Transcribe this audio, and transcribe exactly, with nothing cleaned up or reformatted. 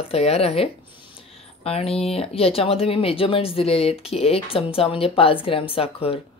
तयार आहे. आणि याच्यामध्ये मी मेजरमेंट्स दिलेले आहेत की एक चमचा म्हणजे पाच ग्रॅम साखर.